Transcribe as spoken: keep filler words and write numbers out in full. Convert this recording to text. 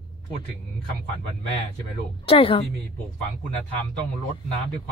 พูดถึงคำขวัญวันแม่ใช่ไหมลูก ใช่ครับ ที่มีปลูกฝังคุณธรรมต้องรดน้ำด้วยความ